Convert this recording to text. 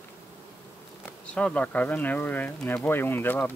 Sau dacă avem nevoie undeva.